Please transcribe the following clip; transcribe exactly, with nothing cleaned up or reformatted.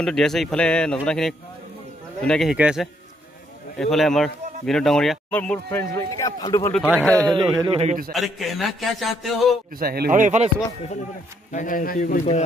দি আছে, ইফালে নজনাখিনি ধুনীয়াকৈ শিকাই আছে। এইফালে আমাৰ বিনোদ ডাঙৰীয়া, আমাৰ মোৰ ফ্ৰেণ্ডছবোৰ এনেকুৱা ফাল্টু ফাল্টু। Hello, hello, hello. अरे, कहना क्या चाहते हो? আৰু এইফালে চোৱা, এইফালে, এইফালে। কি বুলি কয়?